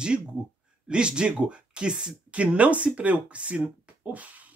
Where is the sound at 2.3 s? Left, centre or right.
Right.